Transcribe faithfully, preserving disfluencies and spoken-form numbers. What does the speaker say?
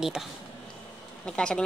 Dito. Nagkasya din.